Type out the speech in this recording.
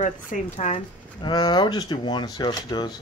At the same time. I would just do one and see how she does.